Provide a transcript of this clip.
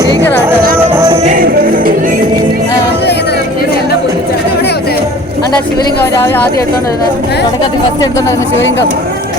അണ്ടാ ശിവലിംഗം രാവിലെ ആദ്യം എടുത്തോണ്ട് വരുന്നത്, തുടക്കത്തിൽ ഫസ്റ്റ് എടുത്തോണ്ട് വരുന്ന ശിവലിംഗം.